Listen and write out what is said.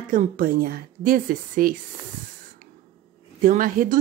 Campanha 16, deu uma reduzida.